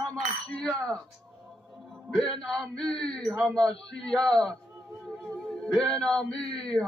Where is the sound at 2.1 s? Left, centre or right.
Centre.